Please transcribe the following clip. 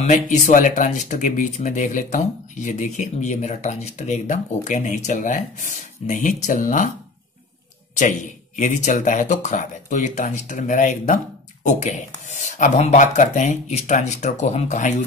मैं इस वाले ट्रांजिस्टर के बीच में देख लेता हूं, ये देखिए ये मेरा ट्रांजिस्टर एकदम ओके नहीं चल रहा है, नहीं चलना चाहिए, यदि चलता है तो खराब है। तो ये ट्रांजिस्टर मेरा एकदम ओके है। अब हम बात करते हैं इस ट्रांजिस्टर को हम कहाँ यूज।